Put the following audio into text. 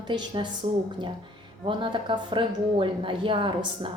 Романтична сукня, вона така фривольна, ярусна.